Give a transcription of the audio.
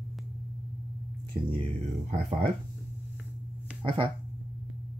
Can you high five? High five.